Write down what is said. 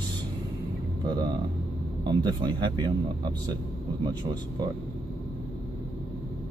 But I'm definitely happy. I'm not upset with my choice of bike.